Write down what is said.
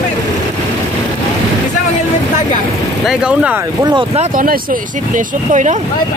Isa mang helmet taga. Nay gauna, bulhot na to na sit sutoy na.